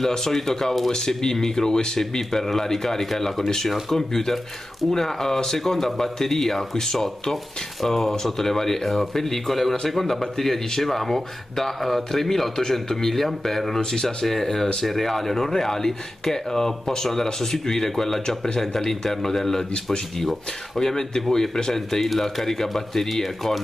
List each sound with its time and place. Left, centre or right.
0.0 s speech: centre
20.8 s speech: centre